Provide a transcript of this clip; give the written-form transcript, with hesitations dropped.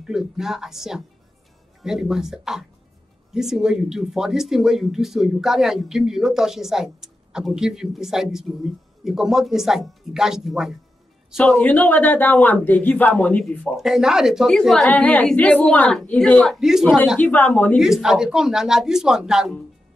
Cloth. Now I see am. Then the man say, "Ah, this thing wey you do for this thing wey you do so, you carry am, you give me, you no touch inside. I go give you inside this money." E comot inside, e dash the wife. So you know whether that one dey give her money before? And now I dey talk say This one be reasonable This one, man. e dey This one give her money before. this I dey come na this one na.